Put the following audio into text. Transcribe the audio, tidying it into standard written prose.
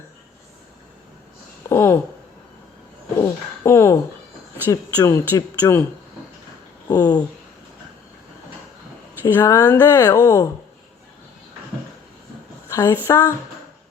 오, 오, 오. 집중, 집중. 오. 제일 잘하는데, 오. 다 했어?